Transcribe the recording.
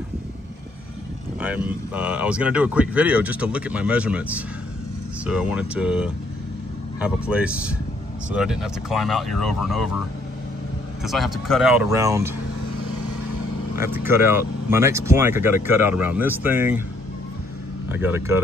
I was gonna do a quick video just to look at my measurements. So I wanted to have a place so that I didn't have to climb out here over and over, because I have to cut out around, I have to cut out my next plank. I got to cut out around this thing. I got to cut